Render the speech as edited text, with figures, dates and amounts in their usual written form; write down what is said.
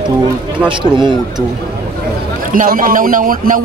Tunashukuru Mungu tu. Na.